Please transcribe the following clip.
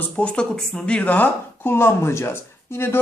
Posta kutusunu bir daha kullanmayacağız. Yine